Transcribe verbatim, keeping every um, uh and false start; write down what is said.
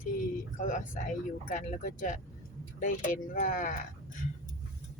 ที่เขาอาศัยอยู่กัน แล้วก็จะ ได้เห็นว่า